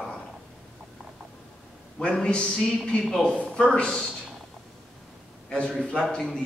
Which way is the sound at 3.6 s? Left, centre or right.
Centre.